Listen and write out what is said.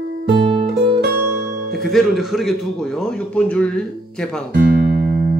그대로 이제 흐르게 두고요. 6번 줄 개방.